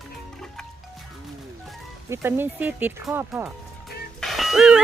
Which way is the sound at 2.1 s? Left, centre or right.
Centre.